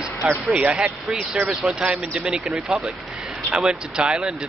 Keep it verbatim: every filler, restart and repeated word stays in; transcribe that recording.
Are free. I had free service one time in Dominican Republic. I went to Thailand to